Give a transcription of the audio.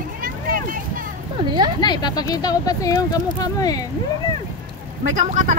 Na, ipapakita ko pa sa iyo yung kamukha mo eh. May kamukha talaga.